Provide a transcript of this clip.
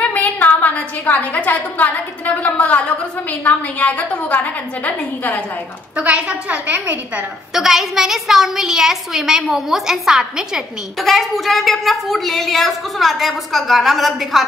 Main नाम आना चाहिए गाने का, चाहे तुम गाना कितना भी लंबा गा लो, अगर उसमें मेन नाम नहीं आएगा तो वो गाना कंसिडर नहीं करा जाएगा। तो गाइस अब चलते हैं मेरी तरफ। तो गाइस मैंने इस राउंड में लिया है सेवई मोमोज एंड साथ में चटनी। तो गाइस पूजा ने भी अपना फूड ले लिया है, उसको सुनाते हैं उसका गाना, मतलब दिखाते।